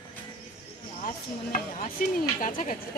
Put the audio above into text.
মানে আসিনি কাছাকাছি।